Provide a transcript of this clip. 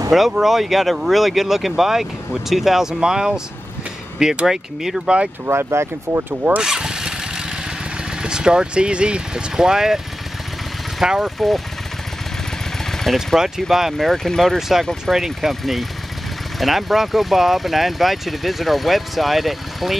But overall, you got a really good looking bike with 2,000 miles. Be a great commuter bike to ride back and forth to work. It starts easy, it's quiet, it's powerful, and it's brought to you by American Motorcycle Trading Company. And I'm Bronco Bob, and I invite you to visit our website at